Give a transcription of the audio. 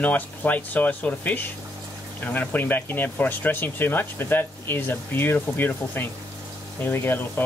Nice plate size sort of fish. And I'm going to put him back in there before I stress him too much, but that is a beautiful, beautiful thing. Here we go, little fella.